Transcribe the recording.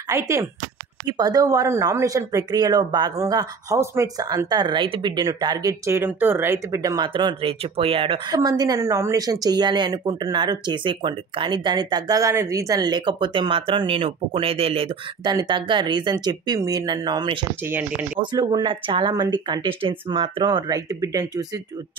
అయితే ఈ 10వ వారం నామినేషన్ ప్రక్రియలో భాగంగా హౌస్ మేట్స్ అంతా రైతు బిడ్డను టార్గెట్ చేయడంతో రైతు బిడ్డ మాత్రం రెచ్చిపోయాడు. కొంతమంది నన్ను నామినేషన్ చేయాలి అనుకుంటున్నారు, చేసేకోండి, కానీ దానికి తగ్గగానే రీజన్ లేకపోతే మాత్రం నేను ఒప్పుకునేదే లేదు. దాన్ని తగ్గ రీజన్ చెప్పి మీరు నన్ను నామినేషన్ చేయండి. హౌస్లో ఉన్న చాలా మంది కంటెస్టెంట్స్ మాత్రం రైతు బిడ్డను చూసి.